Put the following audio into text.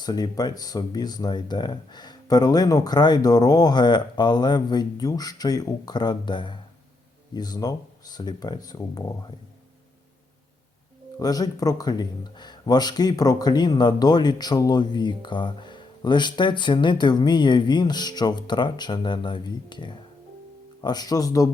Сліпець собі знайде перлину край дороги, але видющий украде. І знов сліпець убогий. Лежить проклін, важкий проклін на долі чоловіка, лиш те цінити вміє він, що втрачене навіки. А що здобув